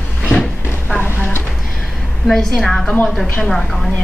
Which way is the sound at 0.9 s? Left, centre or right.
Left.